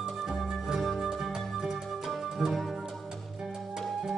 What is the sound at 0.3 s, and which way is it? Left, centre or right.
Music, centre.